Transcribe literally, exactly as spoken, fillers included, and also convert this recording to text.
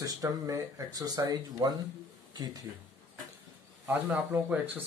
System में exercise one की थी। आज मैं आप लोगों को एक्सरसाइज।